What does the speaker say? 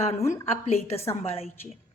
आणून आपल्या इथं सांभाळायची.